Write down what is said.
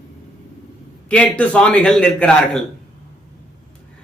கேட்டு சுவாமிகள் நிற்கிறார்கள்.